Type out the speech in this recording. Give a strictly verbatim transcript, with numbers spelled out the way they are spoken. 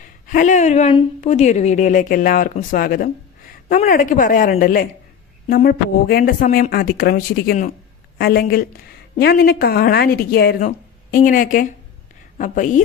Hello everyone, പുതിയൊരു വീഡിയോയിലേക്ക് എല്ലാവർക്കും സ്വാഗതം. നമ്മൾ ഇടയ്ക്ക് പറയാറുണ്ടല്ലേ, നമ്മൾ പോകേണ്ട സമയം അതിക്രമിച്ചിരിക്കുന്നു, അല്ലെങ്കിൽ ഞാൻ നിന്നെ കാണാനിരിക്കുകയായിരുന്നു, ഇങ്ങനെയൊക്കെ. അപ്പോൾ ഈ